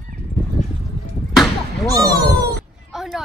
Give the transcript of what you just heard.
Whoa. Oh no.